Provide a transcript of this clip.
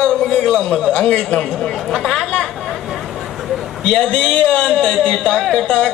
ಮುಗಿಗಿಲ್ಲ ಮತ್ತೆ ಹಂಗೈತ್ ನಮ್ದು. ಮತ್ತ ಹಾಡ್ಲ. ಎದಿ ಅಂತೈತಿ ಟಕ್ ಟಕ್.